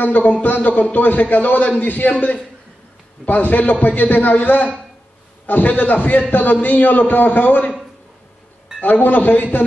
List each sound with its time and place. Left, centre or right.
0.0 s a man's voice: left
8.8 s a man's voice: left